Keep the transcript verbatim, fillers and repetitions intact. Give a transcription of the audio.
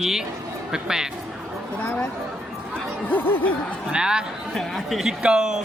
นี้แปลก ชนะไหม ๆนะคิโก.